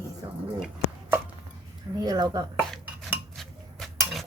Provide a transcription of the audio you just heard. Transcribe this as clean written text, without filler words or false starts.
สองลูก อันนี้เราก็